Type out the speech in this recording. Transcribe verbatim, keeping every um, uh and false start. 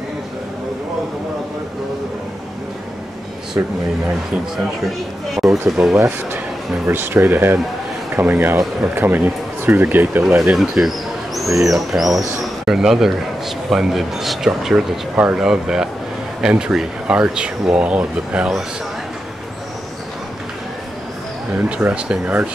Certainly nineteenth century. Go to the left, and we're straight ahead, coming out or coming through the gate that led into the uh, palace. Another splendid structure that's part of that entry arch wall of the palace. An interesting arch.